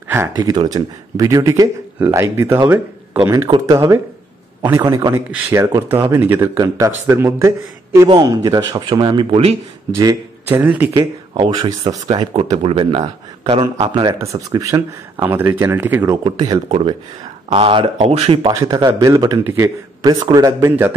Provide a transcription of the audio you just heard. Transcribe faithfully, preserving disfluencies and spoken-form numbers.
হ্যাঁ, ঠিকই ধরেছেন, ভিডিওটিকে লাইক দিতে হবে, কমেন্ট করতে হবে, অনেক অনেক অনেক শেয়ার করতে হবে নিজেদের কন্ট্যাক্টসদের মধ্যে, এবং যেটা সবসময় আমি বলি যে চ্যানেলটিকে অবশ্যই সাবস্ক্রাইব করতে ভুলবেন না, কারণ আপনার একটা সাবস্ক্রিপশন আমাদের এই চ্যানেলটিকে গ্রো করতে হেল্প করবে। আর অবশ্যই পাশে থাকা বেল বাটনটিকে প্রেস করে রাখবেন যাতে।